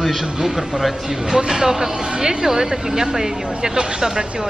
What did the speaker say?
Еще до корпоратива. После того, как ты съездил, эта фигня появилась. Я только что обратила.